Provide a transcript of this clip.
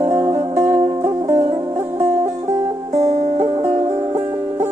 (no speech)